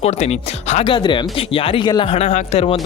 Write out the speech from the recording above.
ಕೊಡ್ತೀನಿ. ಹಾಗಾದರೆ ಯಾರಿಗೆಲ್ಲ ಹಣ ಹಾಕ್ತಾ ಇರುವಂಥ